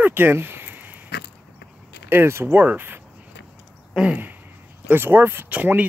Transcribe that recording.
Birkin is worth 20.